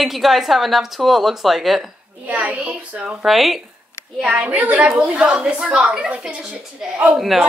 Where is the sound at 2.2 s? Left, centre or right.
Right.